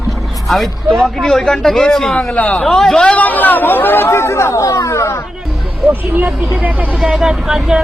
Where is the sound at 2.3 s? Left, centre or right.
Left.